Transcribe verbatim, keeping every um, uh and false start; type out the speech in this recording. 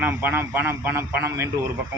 பணம் பணம் பணம் பணம் என்று ஒரு பக்கம்.